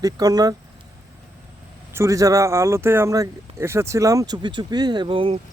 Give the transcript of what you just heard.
corner চুরি যারা আলোতে আমরা এসেছিলাম চুপি চুপি, এবং